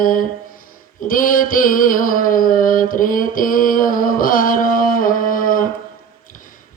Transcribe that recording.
দ্বিতীয় তৃতীয় বার।